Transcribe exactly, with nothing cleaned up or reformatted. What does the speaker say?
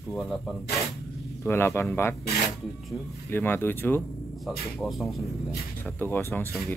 Dua delapan empat dua delapan empat lima tujuh lima tujuh satu nol sembilan. satu nol sembilan.